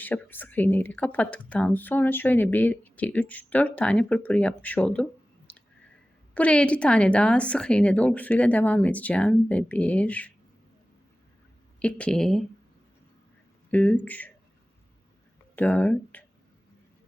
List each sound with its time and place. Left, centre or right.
0.0 s speech: centre
5.5 s clicking: centre
6.3 s a woman's voice: centre
11.8 s a woman's voice: centre
13.7 s speech: centre
15.5 s speech: centre